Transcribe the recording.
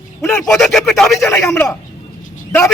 ওনার পদক্ষেপের দাবি জানাই আমরা। দাবি।